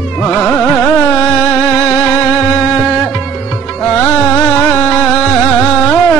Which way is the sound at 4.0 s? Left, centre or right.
Centre.